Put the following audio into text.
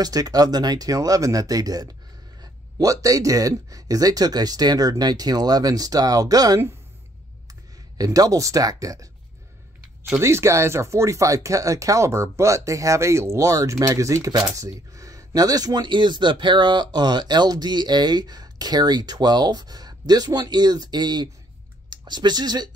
Of the 1911 that they did. What they did is they took a standard 1911 style gun and double stacked it. So these guys are 45 caliber, but they have a large magazine capacity. Now this one is the Para LDA Carry 12. This one is a specific